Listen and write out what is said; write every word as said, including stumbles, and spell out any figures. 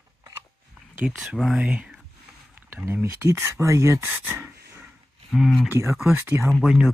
Die zwei. Dann nehme ich die zwei jetzt. Hm, die Akkus, die haben wohl nur